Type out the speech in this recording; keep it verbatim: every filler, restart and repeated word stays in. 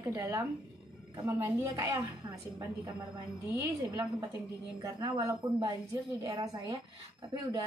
Ke dalam kamar mandi ya kak ya. Nah, simpan di kamar mandi. Saya bilang tempat yang dingin karena walaupun banjir di daerah saya, tapi udah.